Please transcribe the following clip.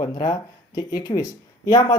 15 ते 21 या.